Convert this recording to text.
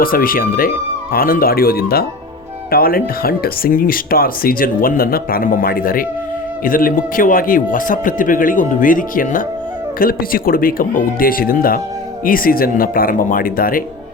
ಹೊಸ ವಿಷಯ ಅಂದರೆ, Anand ಆಡಿಯೋದಿಂದ Talent Hunt Singing Star Season 1ನ್ನು ಪ್ರಾರಂಭ ಮಾಡಿದ್ದಾರೆ. ಇದರಲ್ಲಿ ಮುಖ್ಯವಾಗಿ ಹೊಸ ಪ್ರತಿಭೆಗಳಿಗೆ ಒಂದು ವೇದಿಕೆಯನ್ನು ಕಲ್ಪಿಸಿಕೊಡಬೇಕೆಂಬ ಉದ್ದೇಶದಿಂದ ಈ ಸೀಸನ್ನ ಪ್ರಾರಂಭ ಮಾಡಿದ್ದಾರೆ.